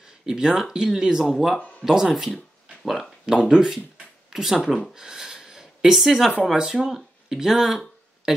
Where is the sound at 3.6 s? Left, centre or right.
Centre.